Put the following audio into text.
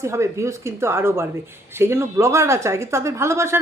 হবে, ভিউজ কিন্তু আরও বাড়বে। সেই জন্য ব্লগাররা চায়, কিন্তু তাদের ভালোবাসার।